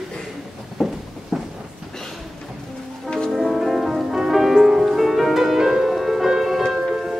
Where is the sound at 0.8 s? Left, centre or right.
Centre.